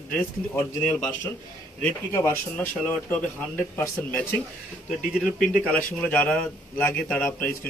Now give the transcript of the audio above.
Dress কিন্তু original version, replica version না, সালোয়ারটা হবে 100% ম্যাচিং। তো ডিজিটাল প্রিন্টের কালেকশনগুলো যারা লাগে তারা আপনার স্ক্রিন।